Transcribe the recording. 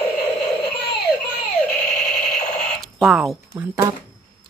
Wow, mantap.